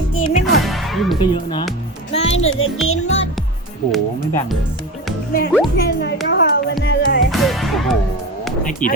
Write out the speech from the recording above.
กินไม่หมด นี่มันก็เยอะนะ ไม่หนูจะกินหมด โอ้โห ไม่แบ่งเลย แม่แค่น้อยก็พอมันอร่อย โอ้โห ให้กี่